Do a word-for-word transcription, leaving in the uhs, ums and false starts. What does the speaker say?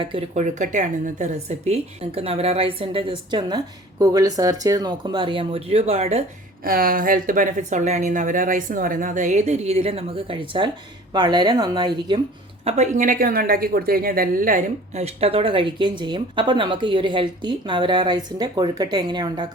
ഒരു കൊഴുക്കട്ടയാണ് ഇന്നത്തെ റെസിപ്പി. നിങ്ങൾക്ക് നവര റൈസിന്റെ ജസ്റ്റ് ഒന്ന് ഗൂഗിളിൽ സെർച്ച് ചെയ്ത് നോക്കുമ്പോൾ അറിയാം, ഒരുപാട് ഹെൽത്ത് ബെനിഫിറ്റ്സ് ഉള്ളതാണ് ഈ നവര റൈസ് എന്ന് പറയുന്നത്. അത് ഏത് രീതിയിൽ നമുക്ക് കഴിച്ചാൽ വളരെ നന്നായിരിക്കും. അപ്പോൾ ഇങ്ങനെയൊക്കെ ഒന്ന് ഉണ്ടാക്കി കൊടുത്തു കഴിഞ്ഞാൽ ഇതെല്ലാവരും ഇഷ്ടത്തോടെ കഴിക്കുകയും ചെയ്യും. അപ്പോൾ നമുക്ക് ഈ ഒരു ഹെൽത്തി നവര റൈസിന്റെ കൊഴുക്കട്ട എങ്ങനെയാണ് ഉണ്ടാക്കുന്നത്?